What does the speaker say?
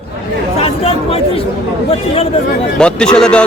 35 32 হলে দেওয়া।